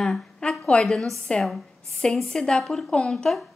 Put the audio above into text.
Acorda no céu, sem se dar por conta.